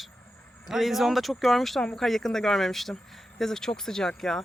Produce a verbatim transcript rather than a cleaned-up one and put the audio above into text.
Televizyonda çok görmüştüm ama bu kadar yakında görmemiştim. Yazık, çok sıcak ya.